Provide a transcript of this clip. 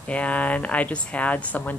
And I just had someone